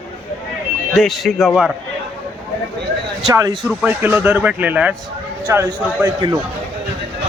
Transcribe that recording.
देशी गवार 40 रुपये किलो दर भेटलेला आहे आज, 40 रुपये किलो.